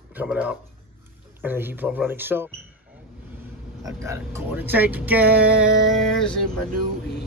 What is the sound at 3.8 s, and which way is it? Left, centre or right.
Speech, centre.